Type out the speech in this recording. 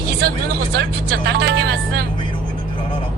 기선 눈 호설 붙였 당당해 말씀. 왜 이러고 있는 줄 알아? 라고.